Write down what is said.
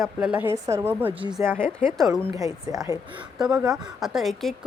आपल्याला हे सर्व भजी जे आहेत हे तळून घ्यायचे आहेत. तर बघा, आता एक एक.